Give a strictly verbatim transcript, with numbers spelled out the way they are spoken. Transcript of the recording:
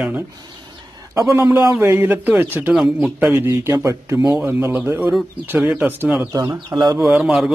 ആണ്. അപ്പൊ നമ്മൾ ആ വെയിലത്ത് വെച്ചിട്ട് നമുക്ക് മുട്ട വിരിയിക്കാൻ പറ്റുമോ എന്നുള്ളത് ഒരു ചെറിയ ടെസ്റ്റ് നടത്താണ്. അല്ലാതെ വേറെ മാർഗം.